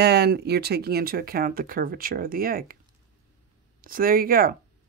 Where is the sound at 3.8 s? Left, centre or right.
Right.